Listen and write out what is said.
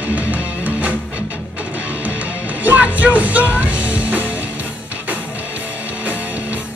What you say?